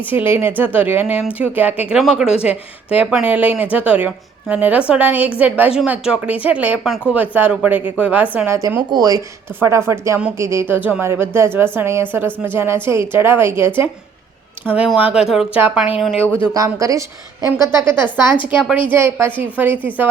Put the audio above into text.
લઈને જતો રહ્યો. એને એમ થયું કે આ કંઈક રમકડું છે, તો એ પણ એ લઈને જતો રહ્યો. અને રસોડાની એક્ઝેક્ટ બાજુમાં જ ચોકડી છે, એટલે એ પણ ખૂબ જ સારું પડે કે કોઈ વાસણ આ તે મૂકવું હોય તો ફટાફટ ત્યાં મૂકી દે. તો જો મારે બધા જ વાસણ અહીંયા સરસ મજાના છે એ ચડાવાઈ ગયા છે. હવે હું આગળ થોડુંક ચા પાણીનું ને એવું બધું કામ કરીશ. એમ કરતાં કરતાં સાંજ ક્યાં પડી જાય, પાછી ફરીથી સવાર.